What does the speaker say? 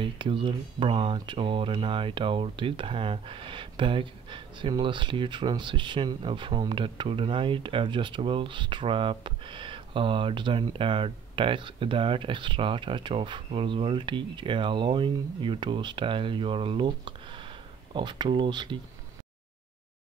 Casual brunch or a night out, this bag seamlessly transition from day to the night. Adjustable strap design add that extra touch of versatility, allowing you to style your look effortlessly.